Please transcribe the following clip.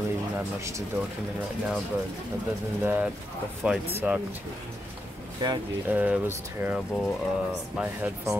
Really not much to document right now, but other than that, the flight sucked. It was terrible. My headphones.